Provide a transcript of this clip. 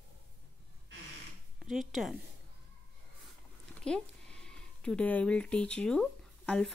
Written. Okay, today I will teach you alphabet.